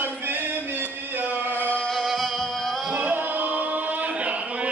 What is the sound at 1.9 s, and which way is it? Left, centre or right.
Music, centre.